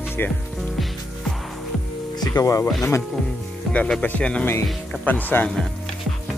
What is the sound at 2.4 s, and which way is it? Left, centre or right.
Speech, left.